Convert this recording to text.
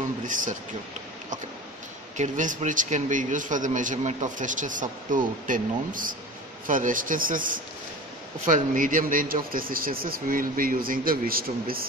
Bridge circuit. Okay. Kelvin's bridge can be used for the measurement of resistance up to 10 ohms. For resistances, for medium range of resistances, we will be using the Wheatstone bridge.